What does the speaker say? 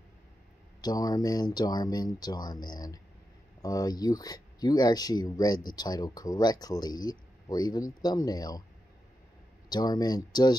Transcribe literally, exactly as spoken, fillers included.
Dhar Mann, Dhar Mann, Dhar Mann. Uh, you, you actually read the title correctly, or even the thumbnail. Dhar Mann does